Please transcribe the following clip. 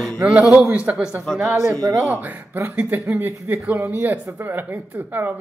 Non l'avevo vista questa finale, Fatto, sì, però in termini di economia è stata veramente una roba.